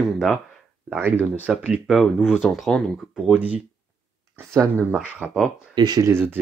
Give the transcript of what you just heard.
Honda, la règle ne s'applique pas aux nouveaux entrants, donc pour Audi, ça ne marchera pas. Et chez les autres